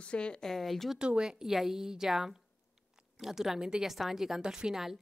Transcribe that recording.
Puse el YouTube y ahí ya, naturalmente, ya estaban llegando al final.